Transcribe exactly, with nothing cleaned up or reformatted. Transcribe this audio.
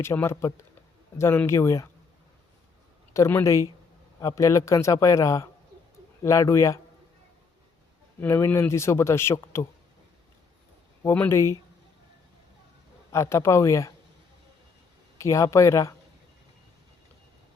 मार्फत जाणून घेऊया. तर मंडळी, आपल्या लखनचा पायरा हा लाडू या नवीन नंदीसोबत असू शकतो. व मंडळी, आता पाहूया की हा पायरा.